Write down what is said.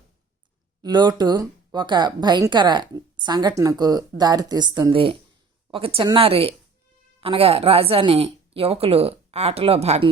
లోటు ఒక భయంకర సంఘటనకు దారితీస్తుంది. ఒక చిన్నారి అనగా రాజాని యువకులు ఆటలో భాగంగా.